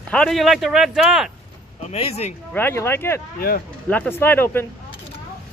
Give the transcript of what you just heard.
How do you like the red dot? Amazing. Right, you like it? Yeah. Lock the slide open.